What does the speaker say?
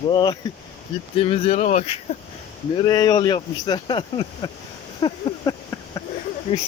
Vay, gittiğimiz yere bak. Nereye yol yapmışlar?